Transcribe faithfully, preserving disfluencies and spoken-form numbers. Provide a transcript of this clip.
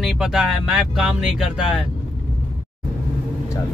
नहीं पता है, मैप काम नहीं करता है।